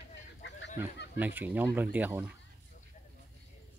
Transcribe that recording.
Neeg tseem nyob nplawg ntias hauv no.